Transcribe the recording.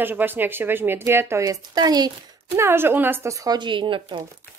Że właśnie jak się weźmie dwie, to jest taniej. No a że u nas to schodzi, no to.